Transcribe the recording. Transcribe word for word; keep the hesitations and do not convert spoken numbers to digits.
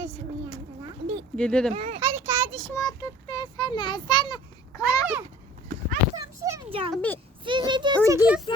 Gelirim. Hadi kardeşimi oturtursana. Sen koy. Anne, sana bir şey diyeceğim. Siz video çekiyorsunuz.